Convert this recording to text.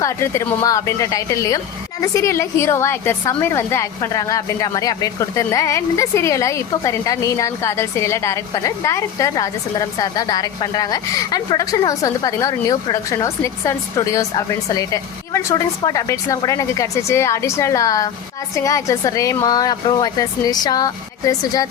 காற்று திரும்புமா அப்படின்ற டைட்டில்லையும் அந்த சீரியல்ல ஹீரோவா ஆக்டர் சமீர் வந்து ஆக்ட் பண்றாங்க அப்படின்ற மாதிரி அப்டேட் கொடுத்திருந்தேன். அண்ட் இந்த சீரியலை இப்போ கரண்டா நீ நான் காதல் சீரியலை டைரக்ட் பண்ண டைரக்டர் ராஜசுந்தரம் சார் தான் டைரக்ட் பண்றாங்க. And production house வந்து பாத்தீங்கன்னா ஒரு new production house Nixon studios அப்படின்னு சொல்லிட்டு. Even shooting spot அப்டேட்ஸ்லாம் கூட எனக்கு கிடைச்சிச்சு. அடிஷ்னல் காஸ்டிங்கா ஆக்ட்ரஸ் ரேமா, அப்புறம் ஆக்ட்ரஸ் நிஷா, ஆக்ட்ரஸ் சுஜாதா.